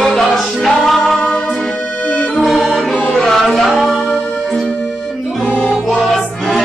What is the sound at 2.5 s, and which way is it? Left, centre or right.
Music, centre.